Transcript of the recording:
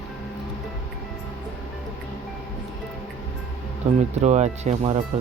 તો મિત્રો, આ છે અમારા.